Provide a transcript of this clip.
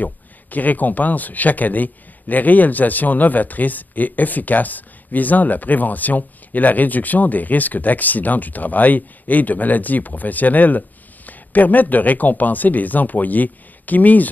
Qui récompense chaque année les réalisations novatrices et efficaces visant la prévention et la réduction des risques d'accidents du travail et de maladies professionnelles, permettent de récompenser les employés qui misent.